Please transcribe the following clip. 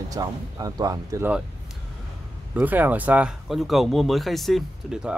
Chóng, an toàn, tiện lợi. Đối với khách hàng ở xa có nhu cầu mua mới khay sim thì điện thoại.